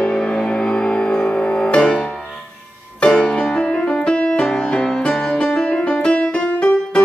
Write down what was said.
(no speech)